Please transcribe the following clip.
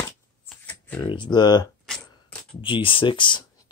There's the G6.